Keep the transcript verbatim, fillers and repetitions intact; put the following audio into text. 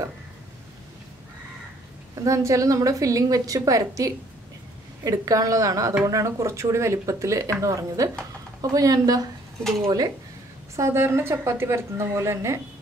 എന്താണെന്ന് വെച്ചാൽ നമ്മുടെ ഫില്ലിംഗ് വെച്ച് പരത്തി എടുക്കാനുള്ളതാണ്, അതുകൊണ്ടാണ് കുറച്ചുകൂടി വലിപ്പത്തിൽ എന്ന് പറഞ്ഞത്. അപ്പോൾ ഞാൻ എന്താ ഇതുപോലെ സാധാരണ ചപ്പാത്തി പരത്തുന്ന പോലെ തന്നെ.